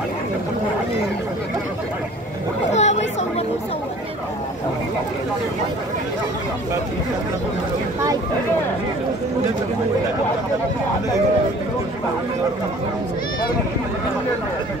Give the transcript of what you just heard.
هو يصور مصور.